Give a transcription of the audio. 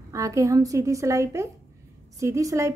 आगे हम सीधी सिलाई पे। सीधी सिलाई।